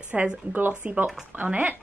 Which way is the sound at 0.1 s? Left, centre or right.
Right.